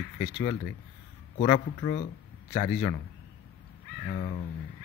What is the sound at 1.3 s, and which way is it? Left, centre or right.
Speech, centre.